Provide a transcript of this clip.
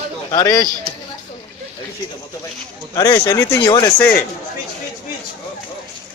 Harish. Harish, anything you want to say? Speech, speech, speech.